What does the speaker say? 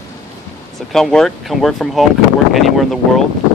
So come work from home, come work anywhere in the world.